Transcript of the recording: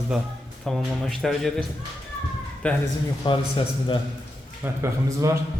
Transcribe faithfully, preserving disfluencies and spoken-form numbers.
Da tamamlama işləri gedir. Dəhlizin yuxarı hissəsində mətbəximiz var.